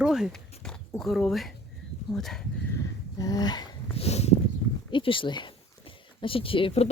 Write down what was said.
Роги у корови. От. І пішли. Значить,